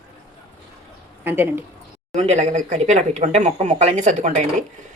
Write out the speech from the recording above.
అంతేనండి. ఇదిగోండి, ఇలాగ కలిపి ఇలా పెట్టుకుంటే ముక్కలన్నీ సర్దుకుంటాయండి.